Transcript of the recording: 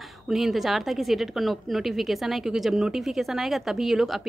उन्हें इंतजार था कि सीटेट का नोटिफिकेशन आए, क्योंकि जब नोटिफिकेशन आएगा तभी ये लोग।